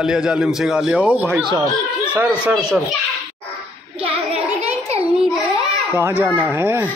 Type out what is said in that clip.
आलिया जालिम सिंह आलिया। ओ भाई साहब, sir sir sir, कहाँ जाना है?